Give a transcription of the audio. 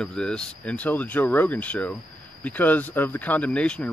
Of this until the Joe Rogan show because of the condemnation and